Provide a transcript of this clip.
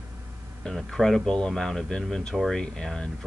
An incredible amount of inventory and